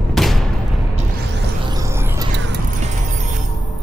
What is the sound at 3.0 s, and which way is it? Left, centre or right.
Music, right.